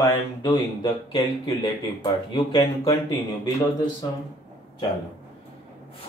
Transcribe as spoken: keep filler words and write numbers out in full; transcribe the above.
I am doing the calculative part. You can continue below the sum. ચાલો.